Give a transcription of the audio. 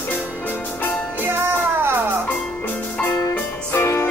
Yeah!